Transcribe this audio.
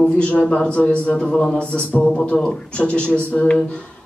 Mówi, że bardzo jest zadowolona z zespołu, bo to przecież jest